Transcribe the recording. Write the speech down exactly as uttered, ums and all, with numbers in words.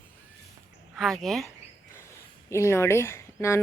ಹಾಗೆ ಇಲ್ಲಿ ನೋಡಿ ನಾನು.